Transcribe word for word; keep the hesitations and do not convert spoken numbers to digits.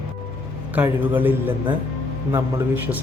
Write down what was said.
കഴിവുകളില്ലെന്ന് നമ്മൾ വിശ്വസിക്കും.